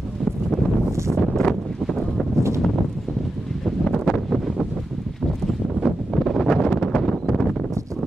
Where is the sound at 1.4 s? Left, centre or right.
Centre.